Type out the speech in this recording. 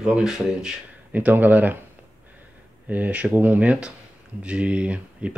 Vamos em frente. Então, galera, chegou o momento de ir.